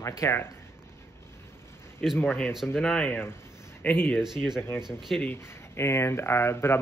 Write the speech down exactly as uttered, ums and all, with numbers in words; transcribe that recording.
My cat is more handsome than I am. And he is. He is a handsome kitty. And uh, but I'm